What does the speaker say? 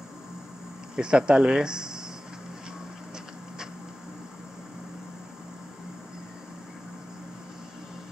Esta tal vez.